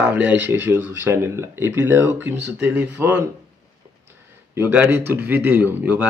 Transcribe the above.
Pa vle al chèche yo sou chanèl la. Epi lè yo ekri m sou telefòn, yo gade tout videyo m, yo pa.